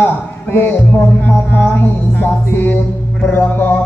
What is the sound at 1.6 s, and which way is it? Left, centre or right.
Music, left.